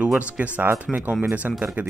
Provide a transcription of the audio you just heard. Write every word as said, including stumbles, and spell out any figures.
Louvres के साथ में कॉम्बिनेशन करके।